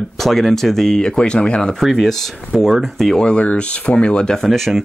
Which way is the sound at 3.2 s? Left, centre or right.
Left.